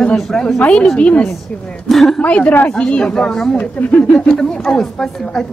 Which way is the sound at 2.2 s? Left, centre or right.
Left.